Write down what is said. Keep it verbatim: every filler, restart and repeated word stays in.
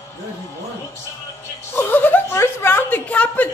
Yeah, he won. First round decapitation.